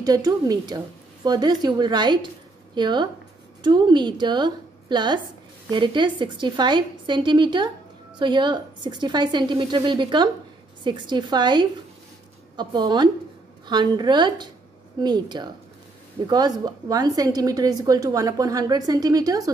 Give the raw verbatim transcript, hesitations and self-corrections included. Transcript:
To meter. For this you will write here two meter plus, here it is sixty-five centimeter. So here sixty-five centimeter will become sixty-five upon hundred meter, because one centimeter is equal to one upon hundred centimeter. So